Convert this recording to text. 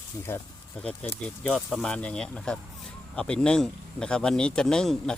นี่ครับแล้วก็จะเด็ดยอดประมาณอย่างเงี้ยนะครับ เอาไปนึ่งนะครับ วันนี้จะนึ่งนะ